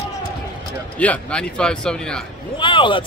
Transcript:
Yeah, 95.79. Wow, that's